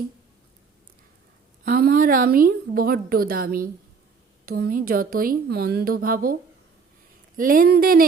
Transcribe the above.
আমার আমি বড্ড দামি, তুমি যতই মন্দ ভাবো, লেনদেনে।